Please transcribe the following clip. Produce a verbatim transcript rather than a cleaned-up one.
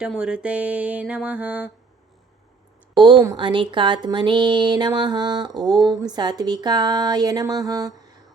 मूर्ते नमः. ॐ अनेकात्मने नमः. ॐ सात्विकाय नमः.